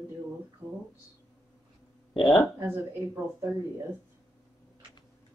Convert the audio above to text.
Deal with cults. Yeah? As of April 30th.